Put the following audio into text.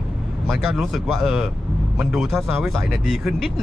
มันก็รู้สึกว่ามันดูทัศนวิสัยเนี่ยดีขึ้นนิด